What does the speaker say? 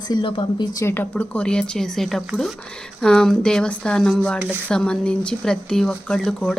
పార్సిల్లో పంపించేటప్పుడు, courier చేసేటప్పుడు దేవస్థానం వాళ్ళకి సంబంధించి ప్రతి ఒక్కళ్ళు కూడా.